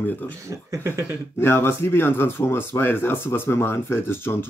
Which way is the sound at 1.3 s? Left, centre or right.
Left.